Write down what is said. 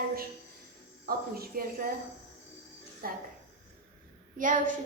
Już opuść wieżę. Tak. Ja już się